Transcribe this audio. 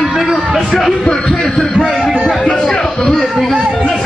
Nigga. Let's go. We put a credit to the grave, nigga. Rep your motherfucking hood, nigga. Let's